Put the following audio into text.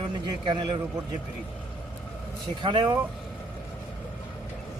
যে ক্যানেলের উপর যে ব্রিজ, সেখানেও।